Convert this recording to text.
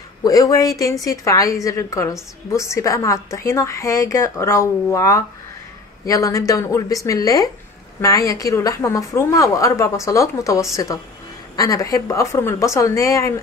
واوعي تنسي تفعلي زر الجرس. بصي بقى مع الطحينة حاجة روعة. يلا نبدأ ونقول بسم الله. معايا كيلو لحمة مفرومة وأربع بصلات متوسطة. أنا بحب افرم البصل ناعم.